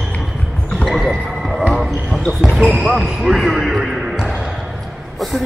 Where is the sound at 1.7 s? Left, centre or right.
Centre.